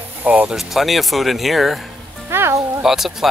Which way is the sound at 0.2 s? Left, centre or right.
Right.